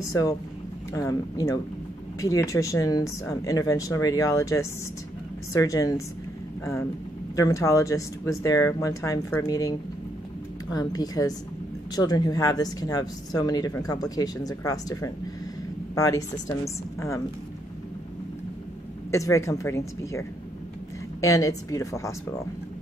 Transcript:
So, you know, pediatricians, interventional radiologists, surgeons, dermatologist was there one time for a meeting because children who have this can have so many different complications across different body systems. It's very comforting to be here. And it's a beautiful hospital.